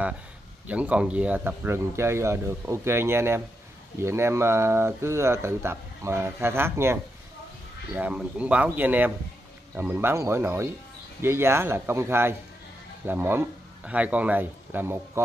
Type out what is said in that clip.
Vẫn còn về tập rừng chơi được ok nha anh em. Vì anh em cứ tự tập mà khai thác nha. Và mình cũng báo với anh em là mình bán bổi nổi với giá là công khai, là mỗi hai con này là một con.